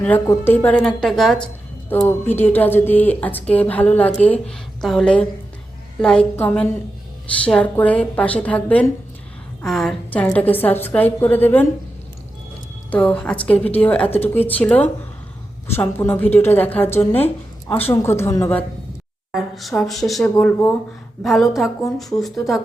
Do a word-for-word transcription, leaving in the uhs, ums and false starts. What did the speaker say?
আপনারা করতেই পারেন একটা গাছ। তো ভিডিওটা যদি আজকে ভালো লাগে তাহলে like, comment, share করে পাশে থাকবেন আর চ্যানেলটাকে সাবস্ক্রাইব করে দেবেন। তো আজকের ভিডিও এতটুকুই ছিল। সম্পূর্ণ ভিডিওটা দেখার জন্যে অসংখ্য ধন্যবাদ। আর সব শেষে বলবো, ভালো থাকুন, সুস্থ থাকুন।